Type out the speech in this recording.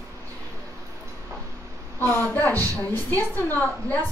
Дальше, естественно, для